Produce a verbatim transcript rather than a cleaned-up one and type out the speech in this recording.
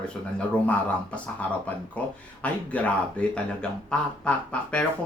Personal na rumarampa sa harapan ko. Ay, grabe, talagang pak, pak, pak. Pero kung